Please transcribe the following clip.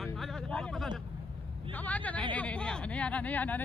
नहीं नहीं नहीं नहीं आना नहीं आना।